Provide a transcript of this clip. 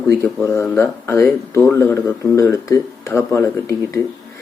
குதிக்க போகிறதா இருந்தால் அதே தோளில் கிடக்கிற துண்டை எடுத்து தலப்பால் கட்டிக்கிட்டு.